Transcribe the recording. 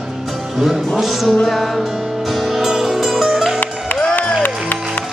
Tu hermosura.